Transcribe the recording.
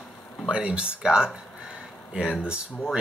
My name's Scott, and this morning